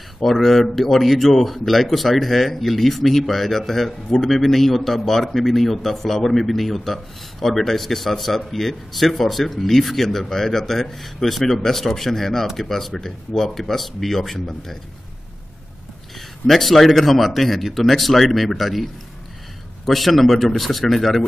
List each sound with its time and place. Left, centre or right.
0.2 s a man's voice: centre
16.4 s a man's voice: centre